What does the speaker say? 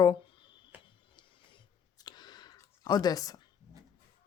Одеса.